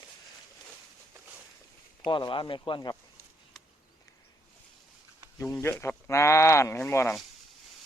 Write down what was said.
พ่อหรือว่าแม่ควรครับ ยุงเยอะครับนานเห็นบ่นั่น